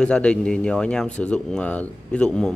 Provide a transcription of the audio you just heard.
Gia đình thì nhiều anh em sử dụng, ví dụ.